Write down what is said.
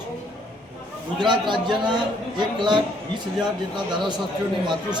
ગુજરાત રાજ્યના 1,20,000 જેટલા ધારાશાસ્ત્રીઓની માતૃ.